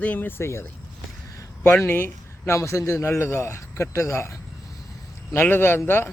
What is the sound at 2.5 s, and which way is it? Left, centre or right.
Speech, left.